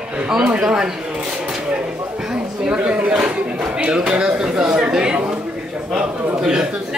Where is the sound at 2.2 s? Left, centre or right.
Right.